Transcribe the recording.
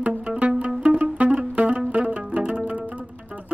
(no speech)